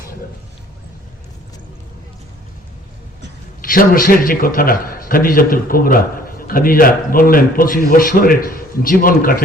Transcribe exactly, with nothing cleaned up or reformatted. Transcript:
সর্বশেষ যে কথাটা খাদিজাতুল কুবরা, খাদিজা বললেন, পঁচিশ বছরের জীবন কাটে।